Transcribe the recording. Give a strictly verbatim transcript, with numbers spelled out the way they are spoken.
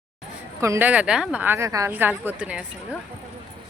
కొండ కదా, బాగా కాలు కాలిపోతున్నాయి అసలు.